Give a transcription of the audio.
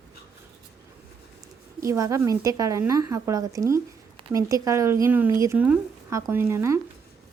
ಇವಾಗ ಮೆಂತ್ಯಕಾಳನ್ನು ಹಾಕ್ಕೊಳಕತ್ತೀನಿ. ಮೆಂತ್ಯಕಾಳು ಒಳಗಿನ ನೀರನ್ನು ಹಾಕೊಂಡಿ ನಾನು.